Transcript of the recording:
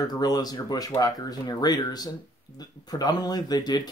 Guerrillas, your bushwhackers, and your raiders, and predominantly they did